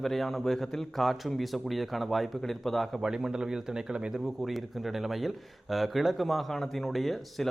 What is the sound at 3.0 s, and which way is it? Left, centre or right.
Speech, centre.